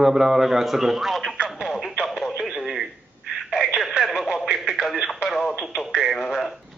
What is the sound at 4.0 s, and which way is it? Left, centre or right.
Radio, centre.